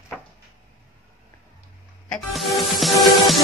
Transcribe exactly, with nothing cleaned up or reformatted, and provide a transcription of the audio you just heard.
At